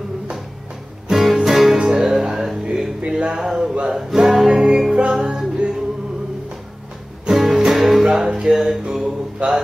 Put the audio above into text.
เธออาจลืมไปแล้วว่าในครั้งหนึ่ง เคยรักเคยผูกพัน